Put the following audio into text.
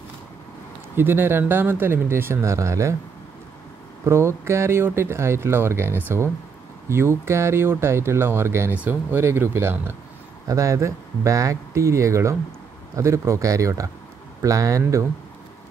ഇതിൻ്റെ രണ്ടാമത്തെ ലിമിറ്റേഷൻ എന്ന് പറഞ്ഞാൽ പ്രോകാരിയോട്ടിക് ആയിട്ടുള്ള ഓർഗാനിസവും യൂകാരിയോട്ട് ആയിട്ടുള്ള ഓർഗാനിസവും ഒരേ ഗ്രൂപ്പിലാവുന്നത്. അതായത് ബാക്ടീരിയകളും അതൊരു പ്രോകാരിയോട്ടാണ്, പ്ലാന്റും.